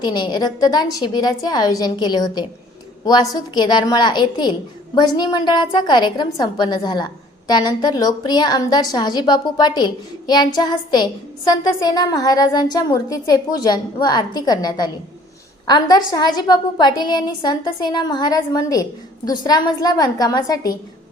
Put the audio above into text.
वतीने रक्तदान शिबिराचे आयोजन केले होते. वासुद केदारमळा येथील भजनी मंडळाचा कार्यक्रम संपन्न झाला. त्यानंतर लोकप्रिय आमदार शहाजीबापू पाटील यांच्या हस्ते संत सेना महाराजांच्या मूर्तीचे पूजन व आरती करण्यात आली. आमदार शहाजीबापू पाटील यांनी संत सेना महाराज मंदिर दुसरा मजला बांधकामासाठी.